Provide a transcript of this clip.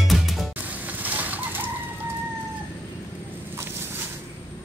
(no speech)